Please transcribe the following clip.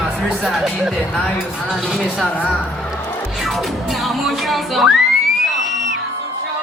마술사 아닌데 나유 하나님의 사랑. 너무 좋아서.